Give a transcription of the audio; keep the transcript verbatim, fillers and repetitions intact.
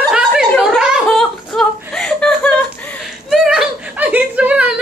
Lurang ako. Lurang! Ang itsura.